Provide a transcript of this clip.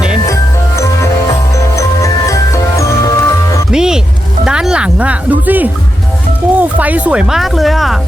นี่ด้านหลังอะดูสิ โอ้ไฟสวยมากเลยอะ